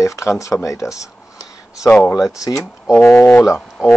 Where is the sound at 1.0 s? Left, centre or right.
Left.